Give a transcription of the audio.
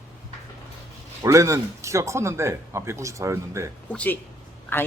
원래는 키가 컸는데 한 194였는데. 혹시.